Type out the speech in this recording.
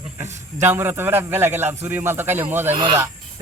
জামুরা তো বেড়া বেলা গেলাম, চুরির মাল তো খাইলে মজাই মজা।